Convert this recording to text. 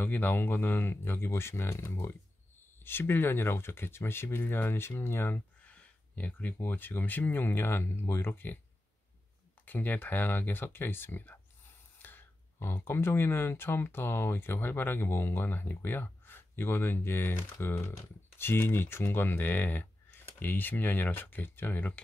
여기 나온 거는 여기 보시면 뭐 11년이라고 적혔지만 11년, 10년, 예, 그리고 지금 16년 뭐 이렇게 굉장히 다양하게 섞여 있습니다. 껌종이는 처음부터 이렇게 활발하게 모은 건 아니고요. 이거는 이제 그 지인이 준 건데, 예, 20년이라고 적혀있죠. 이렇게.